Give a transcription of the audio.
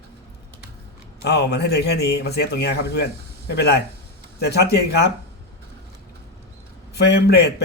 อ๋อมันให้เดินแค่นี้ มัน save ตรงนี้ครับเพื่อนๆไม่เป็นไร แต่ชัดเจนครับ frame rate.